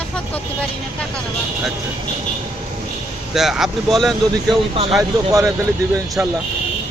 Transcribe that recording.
শোধ করতে পারি না, টাকার অভাব। আচ্ছা, তা আপনি বলেন যদি কেউ সাহায্য করে তাহলে দিবে ইনশাল্লাহ।